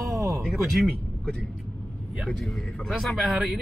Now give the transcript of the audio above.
Ingat Kojimi. Kojimi. Ya. Kojimi. Saya sampai hari ini.